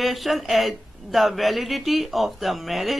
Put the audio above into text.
As the validity of the marriage.